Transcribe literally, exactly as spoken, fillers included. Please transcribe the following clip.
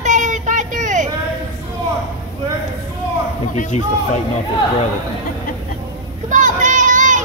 Bailey, fight through it. I think he's used to fighting off his brother. Come on, Bailey!